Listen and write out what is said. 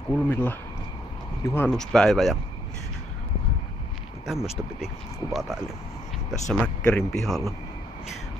Kulmilla juhannuspäivä ja tämmöstä piti kuvata, eli tässä Mäkkärin pihalla.